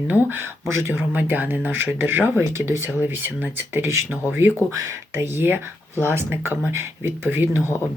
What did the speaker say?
Можуть громадяни нашої держави, які досягли 18-річного віку та є власниками відповідного.